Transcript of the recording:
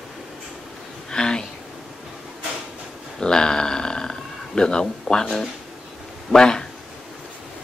Hai là đường ống quá lớn. Ba.